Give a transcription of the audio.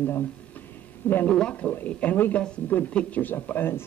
And then luckily, and we got some good pictures up.